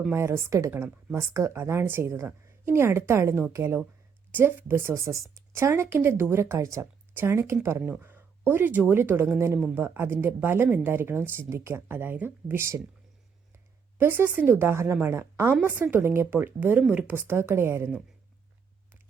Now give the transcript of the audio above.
Risk എടുക്കണം. Musk അതാണ് ചെയ്തത്. ഇനി അടുത്ത ആൾ നോക്കിയാലോ, ജെഫ് ബെസോസസ്. ചാണക്യന്റെ ദൂരക്കാഴ്ച. ചാണക്യൻ പറഞ്ഞു, ഒരു ജോലി തുടങ്ങുന്നതിന് മുമ്പ് അതിന്റെ ബലം എന്തായിരിക്കണം ചിന്തിക്കുക, അതായത് വിഷൻ. ബെസോസിന്റെ ഉദാഹരണമാണ്. ആമസോൺ തുടങ്ങിയപ്പോൾ വെറും ഒരു പുസ്തകക്കടയായിരുന്നു.